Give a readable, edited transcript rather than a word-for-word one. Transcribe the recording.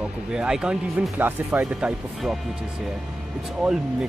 Rock over here. I can't even classify the type of rock which is here. It's all mixed.